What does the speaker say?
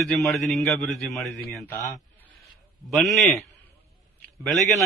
ಅಭಿವೃದ್ಧಿ ಮಾಡಿದೀನಿ, ಹಿಂಗ ಅಭಿವೃದ್ಧಿ ಮಾಡಿದೀನಿ ಅಂತ. ಬನ್ನಿ, ಬೆಳಗ್ಗೆ.